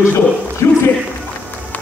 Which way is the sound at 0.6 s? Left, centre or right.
Left.